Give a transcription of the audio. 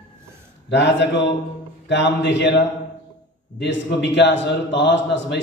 राजाको काम देखेर देशको विकासहरू तहस नहस।